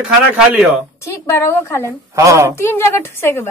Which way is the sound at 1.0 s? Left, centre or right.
Left.